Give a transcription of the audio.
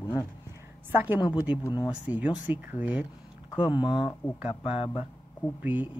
Pou nou. Sa ke mwen pote pou nou an se yon sekrè kòman ou kapab koupe.